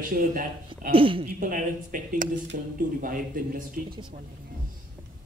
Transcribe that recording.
That people are expecting this film to revive the industry.